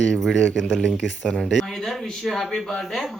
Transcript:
ఈ వీడియో కింద లింక్ ఇస్తానండి. Mahidhar, wish you happy birthday.